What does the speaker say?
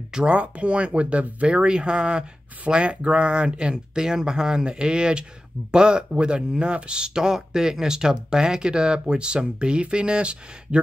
Drop point with the very high flat grind and thin behind the edge, but with enough stock thickness to back it up with some beefiness. You're